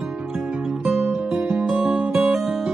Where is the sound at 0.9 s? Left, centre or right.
Centre.